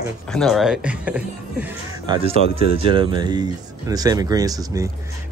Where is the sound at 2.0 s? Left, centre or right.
Right.